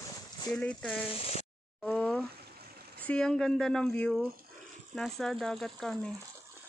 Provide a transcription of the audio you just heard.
See you later. Oh, see, ang ganda ng view. Nasa dagat kami.